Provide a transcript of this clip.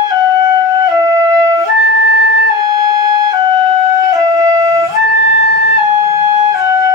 (no speech)